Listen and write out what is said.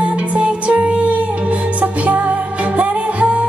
Dream so pure that it hurts.